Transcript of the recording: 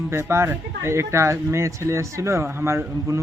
ব্যাপার, একটা মেয়ে ছেলে এসেছিলো আমার বুনু।